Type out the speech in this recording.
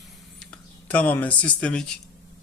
Tamamen sistemik.